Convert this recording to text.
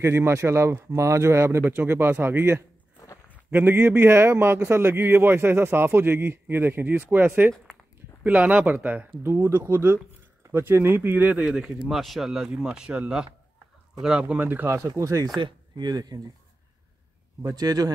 जी माशाल्लाह माँ जो है अपने बच्चों के पास आ गई है। गंदगी अभी है माँ के साथ लगी हुई है, वो ऐसा ऐसा साफ़ हो जाएगी। ये देखें जी, इसको ऐसे पिलाना पड़ता है, दूध खुद बच्चे नहीं पी रहे। तो ये देखें जी माशाल्लाह जी माशाल्लाह, अगर आपको मैं दिखा सकूँ सही से, ये देखें जी बच्चे जो हैं।